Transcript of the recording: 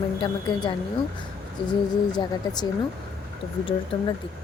কমেন্টে আমাকে জানিও যে যে জায়গাটা চেনো। তো ভিডিওটা তোমরা।